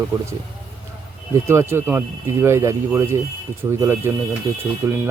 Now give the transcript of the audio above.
করেছে। দেখতে পাচ্ছ তোমার দিদিভাই দাঁড়িয়ে পড়েছে একটু ছবি তোলার জন্য, এখান থেকে ছবি তুলে নিলাম।